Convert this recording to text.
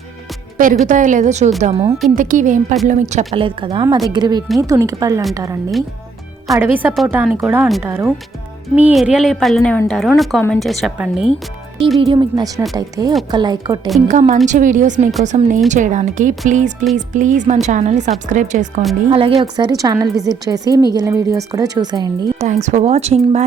పెరుగుతాయో లేదో చూద్దాము. ఇంతకీ ఇవేం పళ్ళు మీకు చెప్పలేదు కదా, మా దగ్గర వీటిని తునికి పళ్ళు అంటారండి. అడవి సపోటా అని కూడా అంటారు. మీ ఏరియాలో ఏ పళ్ళని ఏమంటారో నాకు కామెంట్ చేసి చెప్పండి. ఈ వీడియో మీకు నచ్చినట్టయితే ఒక్క లైక్ కొట్టండి. ఇంకా మంచి వీడియోస్ మీకోసం నేను చేయడానికి please please please మన ఛానల్ని సబ్స్క్రైబ్ చేసుకోండి. అలాగే ఒకసారి ఛానల్ విజిట్ చేసి మిగిలిన వీడియోస్ కూడా చూసేయండి. Thanks for watching. Bye.